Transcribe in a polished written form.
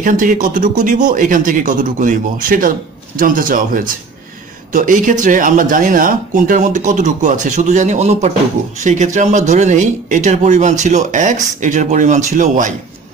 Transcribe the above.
এখান থেকে কতটুকু দিব, এখান থেকে কতটুকু নিব, সেটা জানতে চাওয়া হয়েছে। তো এই ক্ষেত্রে আমরা জানি না কোনটার মধ্যে কতটুকু আছে, শুধু জানি অনুপাতটুকু। সেই ক্ষেত্রে আমরা ধরে নেই এটার পরিমাণ ছিল এক্স, এটার পরিমাণ ছিল ওয়াই।